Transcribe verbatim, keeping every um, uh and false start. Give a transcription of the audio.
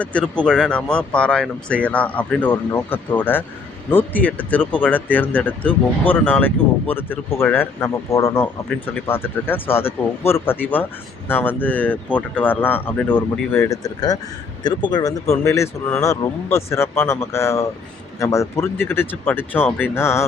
திருப்புகழை நாம் பாராயணம் செய்யலாம் அப்படின்ற ஒரு நோக்கத்தோட நூற்றி எட்டு திருப்புகழை தேர்ந்தெடுத்து ஒவ்வொரு நாளைக்கும் ஒவ்வொரு திருப்புகழை நம்ம போடணும் அப்படின்னு சொல்லி பார்த்துட்ருக்கேன். ஸோ அதுக்கு ஒவ்வொரு பதிவாக நான் வந்து போட்டுட்டு வரலாம் அப்படின்ற ஒரு முடிவை எடுத்திருக்கேன். திருப்புகழ் வந்து இப்போ உண்மையிலேயே சொல்லணும்னா ரொம்ப சிறப்பாக நம்ம க நம்ம அதை புரிஞ்சுக்கிட்டுச்சு படித்தோம் அப்படின்னா.